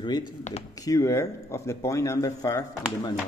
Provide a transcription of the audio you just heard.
Read the QR of the point number 5 in the manual.